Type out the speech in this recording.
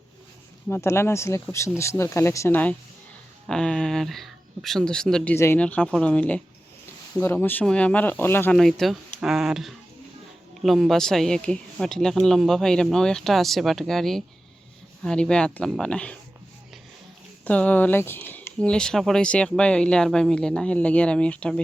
মাতালান আসলে খুব সুন্দর সুন্দর কালেকশন আয়, আর খুব সুন্দর সুন্দর ডিজাইনের কাপড়ও মিলে। গরমের সময় আমার ওলাখান হইতো আর লম্বা চাই কি, বাট এখন লম্বা পাইলাম না। ও একটা আছে বাট গাড়ি আর ইবা হাত লম্বা নাই। তো লাইক ইংলিশ কাপড় হয়েছে এক বাই হইলে আর বাই মিলে না, এর লাগে আর আমি একটা।